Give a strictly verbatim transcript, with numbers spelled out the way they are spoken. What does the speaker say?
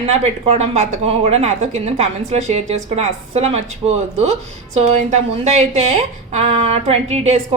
పెట్టుకోవడం బద్ధకం కూడా నాతో కింద కామెంట్స్లో షేర్ చేసుకోవడం అస్సలు మర్చిపోవద్దు. సో ఇంతకు ముందు అయితే ట్వంటీ డేస్కి.